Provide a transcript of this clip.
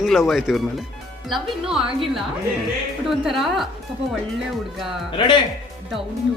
ಹೆಂಗ್ ಲವ್ ಆಯ್ತು ಇವ್ರ ಮೇಲೆ? ಲವ್ ಇನ್ನೂ ಆಗಿಲ್ಲ, ಬಟ್ ಒಂಥರ ಪಾಪ ಒಳ್ಳೆ ಹುಡ್ಗ, down to.